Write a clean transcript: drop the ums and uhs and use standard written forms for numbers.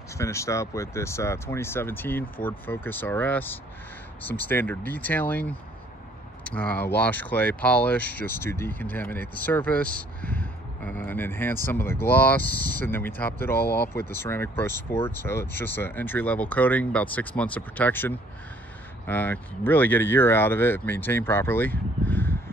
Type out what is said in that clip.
It's finished up with this 2017 Ford Focus RS, some standard detailing, wash, clay, polish, just to decontaminate the surface and enhance some of the gloss. And then we topped it all off with the Ceramic Pro Sport. So it's just an entry-level coating, about 6 months of protection. You can really get a year out of it if maintained properly.